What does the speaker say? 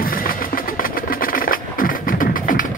(no speech)